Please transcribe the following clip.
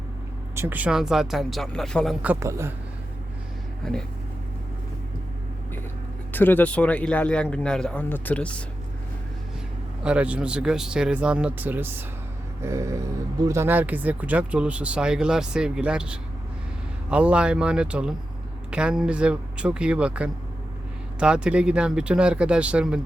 Çünkü şu an zaten camlar falan kapalı. Hani tırı da sonra ilerleyen günlerde anlatırız. Aracımızı gösteririz, anlatırız. Buradan herkese kucak dolusu saygılar, sevgiler. Allah'a emanet olun. Kendinize çok iyi bakın. Tatile giden bütün arkadaşlarımın